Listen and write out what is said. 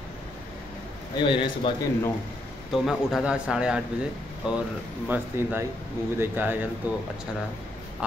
अभी बज रहे हैं सुबह के 9। तो मैं उठा था आज 8:30 बजे और मस्त नींद आई, मूवी देख के आया कल तो अच्छा रहा।